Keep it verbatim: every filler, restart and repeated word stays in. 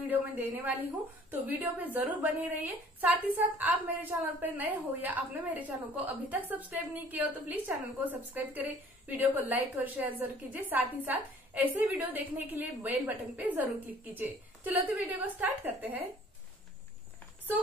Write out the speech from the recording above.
Video में देने वाली हूँ, तो वीडियो पे जरूर बने रहिए। साथ ही साथ आप मेरे चैनल पर नए हो या आपने मेरे चैनल को अभी तक सब्सक्राइब नहीं किया हो तो प्लीज चैनल को सब्सक्राइब करें, वीडियो को लाइक और शेयर जरूर कीजिए। साथ ही साथ ऐसे वीडियो देखने के लिए बेल बटन पे जरूर क्लिक कीजिए। चलो तो वीडियो को स्टार्ट करते हैं। सो